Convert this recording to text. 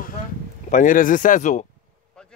Panie reżyserzu.